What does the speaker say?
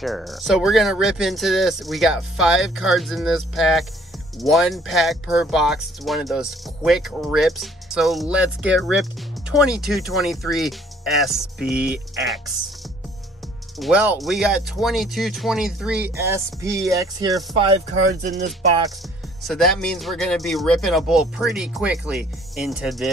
Sure. So we're gonna rip into this. We got 5 cards in this pack, 1 pack per box. It's one of those quick rips. So let's get ripped. 22-23 SPX. Well, we got 22-23 SPX here, 5 cards in this box. So that means we're gonna be ripping a bull pretty quickly into this.